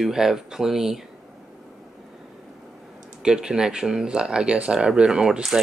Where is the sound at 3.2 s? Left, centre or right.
Centre.